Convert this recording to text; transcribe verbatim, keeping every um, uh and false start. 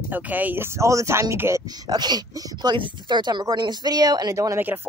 Okay, it's all the time you get. Okay, plug, this is the third time recording this video, and I don't want to make it a fourth.